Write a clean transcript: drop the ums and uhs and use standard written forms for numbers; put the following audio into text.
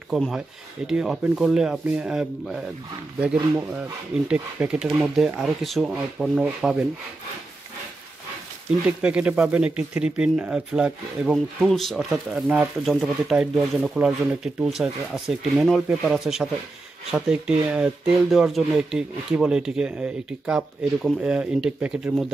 কম হয়। এটি ওপেন করলে আপনি ব্যাগের ইনটেক প্যাকেটের মধ্যে আরও কিছু পণ্য পাবেন। ইনটেক প্যাকেটে পাবেন একটি 3 পিন ফ্ল্যাগ এবং টুলস, অর্থাৎ নাট যন্ত্রপাতি টাইট দেওয়ার জন্য, খোলার জন্য একটি টুলস আছে, একটি ম্যানুয়াল পেপার আছে, সাথে সাথে একটি তেল দেওয়ার জন্য একটি কি বলে এটিকে, একটি কাপ এরকম ইনটেক প্যাকেটের মধ্যে।